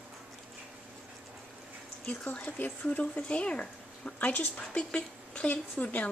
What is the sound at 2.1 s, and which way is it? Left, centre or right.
A woman's voice, left.